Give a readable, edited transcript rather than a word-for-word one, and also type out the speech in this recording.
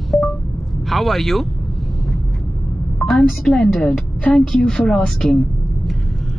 How are you? I'm splendid. Thank you for asking.